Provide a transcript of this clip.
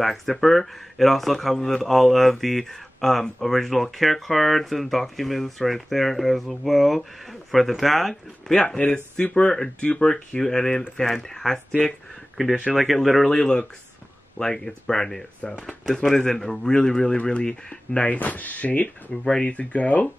Back zipper. It also comes with all of the original care cards and documents right there as well for the bag. But yeah, it is super duper cute and in fantastic condition. Like, it literally looks like it's brand new. So this one is in a really, really, really nice shape, ready to go.